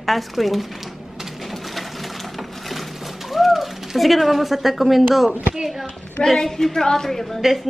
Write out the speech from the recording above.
Ice cream. Así que nos vamos a estar comiendo Here you go. Red ice cream for all three of us.